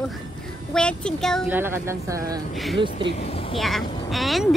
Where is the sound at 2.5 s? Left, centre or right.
Centre.